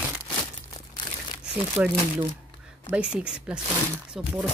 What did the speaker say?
Safe word na blue. By 6 plus 1. So, puro